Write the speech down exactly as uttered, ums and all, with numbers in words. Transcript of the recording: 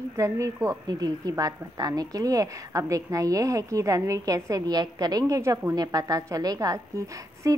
रणवीर को अपनी दिल की बात बताने के लिए। अब देखना यह है कि रणवीर कैसे रिएक्ट करेंगे जब उन्हें पता चलेगा कि।